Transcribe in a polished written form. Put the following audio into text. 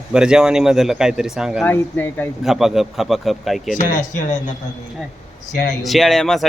बरं, जवानीमधलं काहीतरी सांगा ना. काहीच नाही, काहीच नाही. खपाखप खपाखप काय केलं? शेळ्या शेळ्या नका. शेळ्या घेऊन. शेळ्या मासा.